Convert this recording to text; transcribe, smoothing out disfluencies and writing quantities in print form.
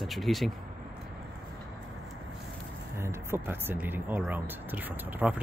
Central heating and footpaths then leading all around to the front of the property.